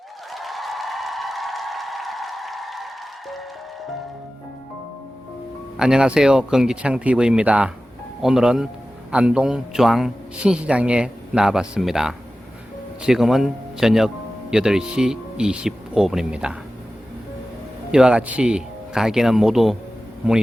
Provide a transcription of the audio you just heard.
안녕하세요. 권기창TV입니다. 오늘은 안동 중앙 신시장에 나와봤습니다. 지금은 저녁 8시 25분입니다. 이와 같이 가게는 모두 문이